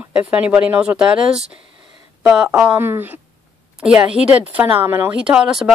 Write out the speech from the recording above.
if anybody knows what that is. But, yeah, he did phenomenal. He taught us about